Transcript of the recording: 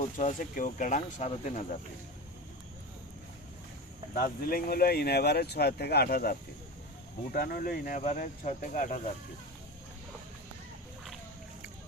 উঁচু আছে, কেউ কেডাং 3500 ফিট। দার্জিলিং হলো ইন এভারেজ 6 থেকে 8,000 ফিট। ভুটান হলো ইন এভারেজ 6 থেকে 8,000 ফিট।